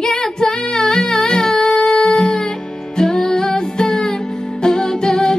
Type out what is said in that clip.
げたい。どうさ。